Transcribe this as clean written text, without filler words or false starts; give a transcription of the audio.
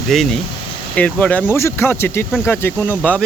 দেইনি। এরপরে আমি ওষুধ খাওয়াচ্ছি, ট্রিটমেন্ট খাওয়াচ্ছি, কোনোভাবে।